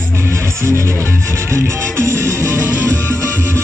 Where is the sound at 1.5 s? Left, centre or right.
Right.